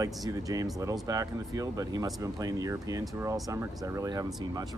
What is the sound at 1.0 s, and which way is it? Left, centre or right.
Speech, centre.